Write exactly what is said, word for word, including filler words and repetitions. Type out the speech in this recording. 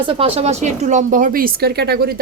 আছে, পাশাপাশি একটু লম্বা হবে, স্কোয়ার ক্যাটাগরি।